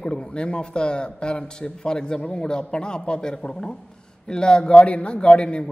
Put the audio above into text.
கொடுக்கணும். Name of the parents, for example உங்களோட அப்பானா அப்பா பேரை கொடுக்கணும். இல்லை கார்டியன்னா கார்டியன் நேம்.